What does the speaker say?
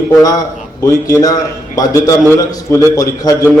পড়া, বই কেনা বাধ্যতামূলক, স্কুলে পরীক্ষার জন্য।